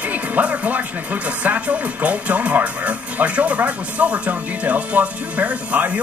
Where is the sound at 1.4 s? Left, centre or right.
Right.